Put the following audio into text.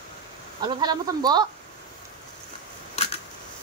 অল্প ভালো মতন বো।